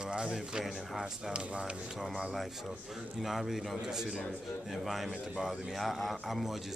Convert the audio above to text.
I've been playing in hostile environments all my life, so, you know, I really don't consider the environment to bother me. I more just